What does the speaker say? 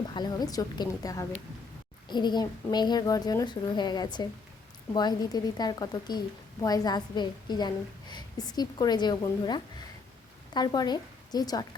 ভালোভাবে চটকে নিতে হবে। এদিকে মেঘের গর্জনও শুরু হয়ে গেছে। ভয়েস দিতে দিতে আর কত কি ভয়েস আসবে কি জানি, স্কিপ করে যেও বন্ধুরা। তারপরে যে চটকা।